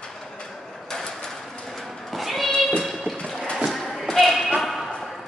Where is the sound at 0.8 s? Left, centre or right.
Centre.